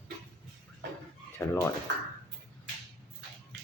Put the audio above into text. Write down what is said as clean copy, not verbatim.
ชั้นลอย